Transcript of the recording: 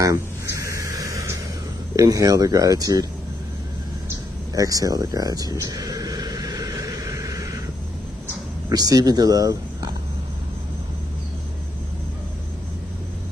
Inhale the gratitude. Exhale the gratitude. Receiving the love.